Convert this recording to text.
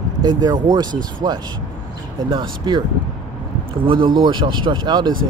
And their horse is flesh, and not spirit. And when the Lord shall stretch out his